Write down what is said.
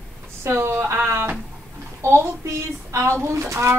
So all these albums are